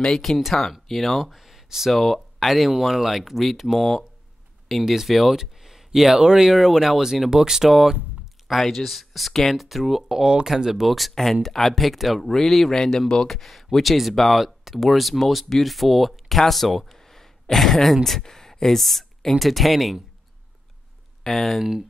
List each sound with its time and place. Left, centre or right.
0.1 s speech: centre
1.2 s a sound: centre
1.9 s speech: centre
5.3 s a sound: centre
6.4 s speech: centre
8.5 s speech: centre
21.2 s speech: centre